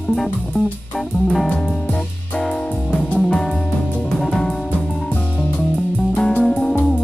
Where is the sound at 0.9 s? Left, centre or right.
Centre.